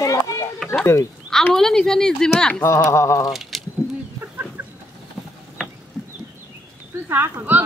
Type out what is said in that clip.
আলু হলে নিচে নিচ দিমে আগে। হ্যাঁ হ্যাঁ হ্যাঁ। তুই চা।